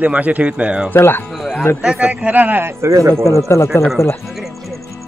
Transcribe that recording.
ते मासे ठेवीत नाही. चला. आता काय खरा नाही. चला चला चला चला चला.